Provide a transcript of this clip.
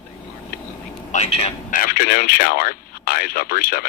Light chance afternoon shower, highs upper 70.